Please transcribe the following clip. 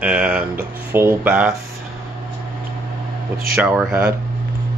And full bath with shower head.